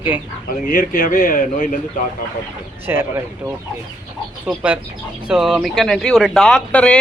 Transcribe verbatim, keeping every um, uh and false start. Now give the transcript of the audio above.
Okay. அதுங்க இயற்கையாகவே நோயிலேருந்து தா காப்பாற்றிக்கும். சரி, right, okay, super. So மிக்க நன்றி. ஒரு டாக்டரே.